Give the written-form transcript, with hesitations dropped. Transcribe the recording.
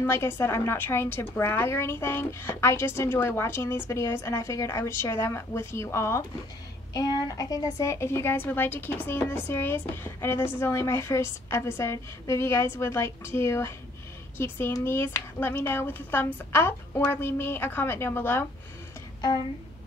And like I said, I'm not trying to brag or anything. I just enjoy watching these videos, and I figured I would share them with you all. And I think that's it. If you guys would like to keep seeing this series, I know this is only my first episode, but if you guys would like to keep seeing these, let me know with a thumbs up or leave me a comment down below.